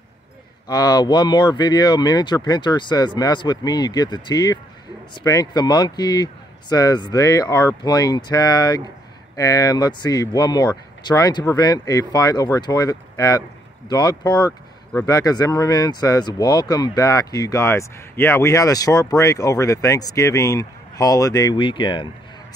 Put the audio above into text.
One more video. Miniature Pinter says, mess with me, you get the teeth. Spank the Monkey says they are playing tag. And let's see, one more. Trying to prevent a fight over a toilet at dog park. Rebecca Zimmerman says, welcome back, you guys. Yeah, we had a short break over the Thanksgiving holiday weekend.